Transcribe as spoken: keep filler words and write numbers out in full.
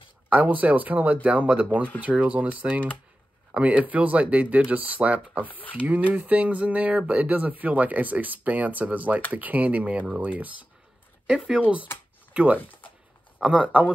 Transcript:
I will say I was kind of let down by the bonus materials on this thing. I mean, it feels like they did just slap a few new things in there, but it doesn't feel like as expansive as like the Candyman release. It feels good. I'm not, I would